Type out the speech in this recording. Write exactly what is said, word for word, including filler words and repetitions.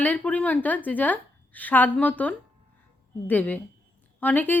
ঝালের পরিমাণটা যে যা স্বাদ মতন দেবে। অনেকেই।